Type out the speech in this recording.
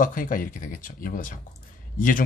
크니까 이렇게 되겠죠. 1보다 작고. 이게 중.